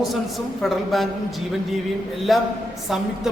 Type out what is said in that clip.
സൺസും federal ബാങ്കും ജീവൻ ടിവിയും എല്ലാം സംയുക്ത.